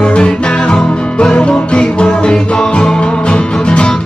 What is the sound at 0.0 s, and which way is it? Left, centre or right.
Music, left.